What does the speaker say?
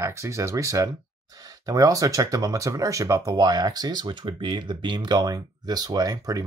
Axes, as we said. Then we also check the moments of inertia about the y-axis, which would be the beam going this way, pretty